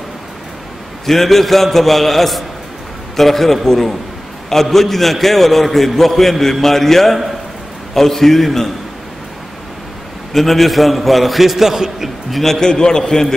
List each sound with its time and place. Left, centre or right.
1.0 s a man's voice: centre
10.3 s a man's voice: centre
12.3 s a man's voice: centre
12.5 s a man's voice: left